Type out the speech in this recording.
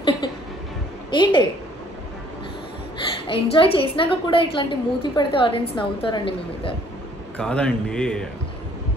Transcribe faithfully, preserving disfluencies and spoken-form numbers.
ఏంటి ఎంజాయ్ చేసినాక కూడా ఇట్లాంటి మూతి పెడితే ఆడియన్స్ నవ్వుతారండి మీ మీద. కాదండి.